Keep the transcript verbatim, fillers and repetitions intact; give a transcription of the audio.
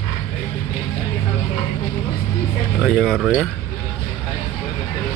Ahí agarro ya.